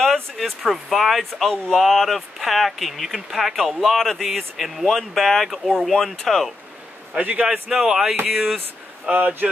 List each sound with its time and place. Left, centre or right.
0.4 s speech: centre
7.2 s a man's voice: right
7.6 s speech: centre
9.1 s speech: right